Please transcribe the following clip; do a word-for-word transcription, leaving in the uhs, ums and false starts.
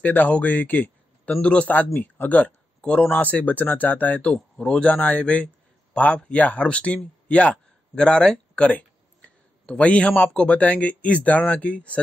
पैदा हो गई है कि तंदुरुस्त आदमी अगर कोरोना से बचना चाहता है तो रोजाना वे भाप या हर्ब स्टीम या गरारे करे। तो वही हम आपको बताएंगे इस धारणा की।